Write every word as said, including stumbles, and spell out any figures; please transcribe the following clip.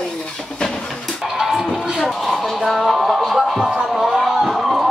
Sanda uga-uga pa kamo.